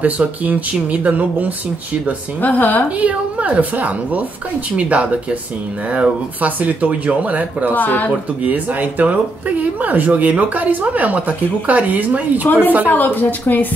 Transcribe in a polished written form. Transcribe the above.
Pessoa que intimida no bom sentido, assim. E eu, mano, eu falei: "Ah, não vou ficar intimidado aqui assim, né?" Facilitou o idioma, né? Por ela ser portuguesa. Aí, então eu peguei, mano, joguei meu carisma mesmo, ataquei com o carisma e, tipo, eu Quando ele falou que já te conhecia,